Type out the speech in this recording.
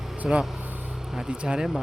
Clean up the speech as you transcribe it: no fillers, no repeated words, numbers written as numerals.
ဆိုတော့ဒီကြားထဲမှာ။